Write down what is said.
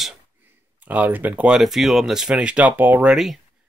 There's been quite a few of them that's finished up already.